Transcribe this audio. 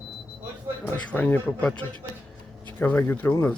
Aż fajnie popatrzeć. Ciekawe, jak jutro u nas.